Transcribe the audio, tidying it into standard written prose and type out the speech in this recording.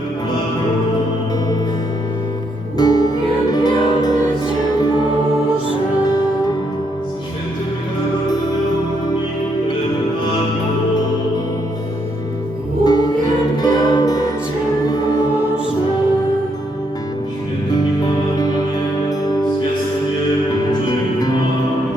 Aniołów. Uwielbiamy Cię, Boże. Ze świętym Michałem Archaniołem i chórem aniołów. Uwielbiamy Cię, Boże. Święty Michale Archaniele, zwiastunie Bożej.